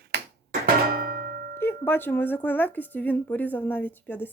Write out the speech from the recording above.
І бачимо, з якою легкістю він порізав навіть 50.